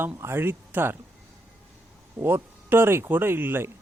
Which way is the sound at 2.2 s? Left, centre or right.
Right.